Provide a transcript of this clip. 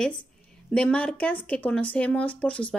De marcas que conocemos por sus